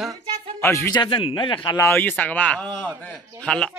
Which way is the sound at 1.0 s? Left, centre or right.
Left.